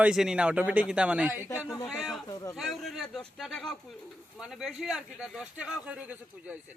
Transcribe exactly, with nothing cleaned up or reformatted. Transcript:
হয়েছে নি না অটোমেটিক কিতা মানে? দশটা টাকাও মানে বেশি আর কি, দশ টাকাও খেয়ে গেছে পূজা হয়েছে।